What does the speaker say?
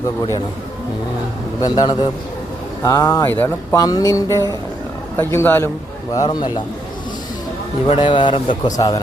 കൂടിയാണ്. ഇതിപ്പോൾ എന്താണിത്? ഇതാണ് പന്നിന്റെ കയ്യും കാലും, വേറൊന്നല്ല. ഇവിടെ വേറെ എന്തൊക്കെ സാധനം.